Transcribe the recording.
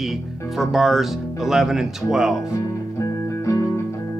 for bars 11 and 12.